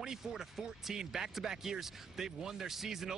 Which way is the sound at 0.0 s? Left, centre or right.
Centre.